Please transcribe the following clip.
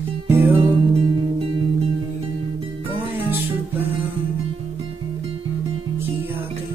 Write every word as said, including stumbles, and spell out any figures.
Eu conheço tão que há quem.